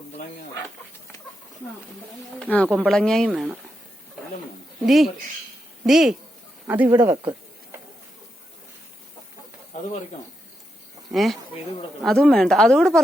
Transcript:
ആ കുമ്പളങ്ങയും വേണം. ദീ ദീ അതിവിടെ വെക്ക്. അത് പറിക്കണം. ഏ, അതും വേണ്ട, അതുകൂടെ.